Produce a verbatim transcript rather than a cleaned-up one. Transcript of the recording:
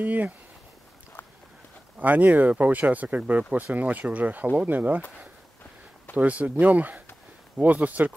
И они, получается, как бы после ночи уже холодные, да? То есть днем воздух циркулирует.